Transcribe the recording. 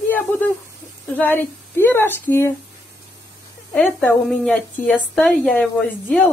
Я буду жарить пирожки. Это у меня тесто, я его сделала.